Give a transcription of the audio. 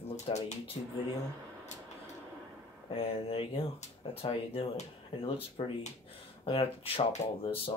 Looked at a YouTube video, and there you go. That's how you do it. And it looks pretty. I'm gonna have to chop all this